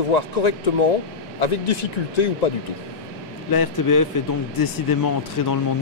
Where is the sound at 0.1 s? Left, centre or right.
Left.